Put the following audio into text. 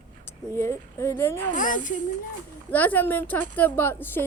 Eğleniyorum ben. Kömür nerede? Zaten benim tahta şey.